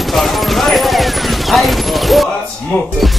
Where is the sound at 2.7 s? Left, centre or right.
Centre.